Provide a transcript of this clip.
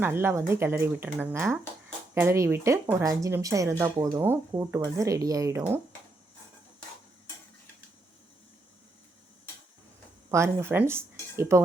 நல்லா வந்து கிளறி விட்டுறணுங்க. கிளறி விட்டு ஒரு 5 நிமிஷம் இருந்தால் போதும், கூட்டு வந்து ரெடி ஆகிடும். பாருங்கள் ஃப்ரெண்ட்ஸ், இப்போ.